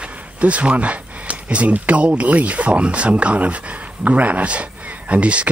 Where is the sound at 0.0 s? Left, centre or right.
Right.